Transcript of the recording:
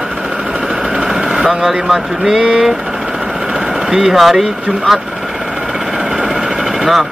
Tanggal 5 Juni di hari Jumat. Nah,